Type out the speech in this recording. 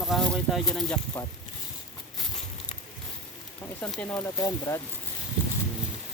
Makahukay tayo dyan ng jackpot. Ang isang tinola pa yan, Brad.